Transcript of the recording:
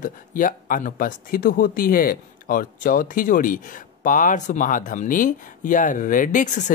या अनुपस्थित होती है। और चौथी जोड़ी पार्श्व महाधमनी या रेडिक्स से